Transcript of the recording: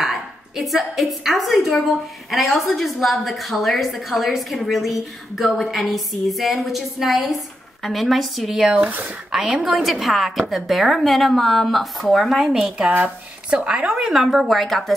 It's absolutely adorable, and I also just love the colors. The colors can really go with any season, which is nice. I'm in my studio. I am going to pack the bare minimum for my makeup. So I don't remember where I got this.